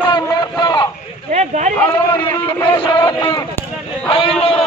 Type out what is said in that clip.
ಮೋರ್ಚಾ ಹಲವು ಇಡೀ ದೇಶವ್ಯಾಪಿ.